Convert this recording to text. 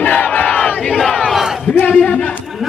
विवादित।